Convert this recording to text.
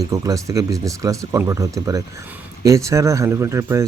Eco class থেকে business ক্লাসে convert হতে পারে। এছাড়া হানিফ এন্টারপ্রাইজ।